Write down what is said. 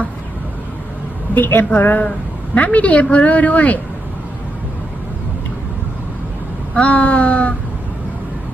The Emperor นะมี The Emperor ด้วย